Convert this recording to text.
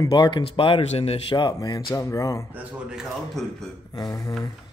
Barking spiders in this shop, man. Something's wrong. That's what they call a poo poo. Uh-huh.